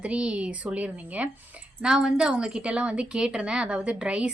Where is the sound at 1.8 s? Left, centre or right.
Centre.